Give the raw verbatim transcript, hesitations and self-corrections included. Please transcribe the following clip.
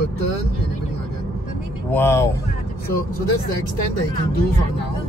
Turn and everything like that. Wow. So, so that's the extent that you can do for now.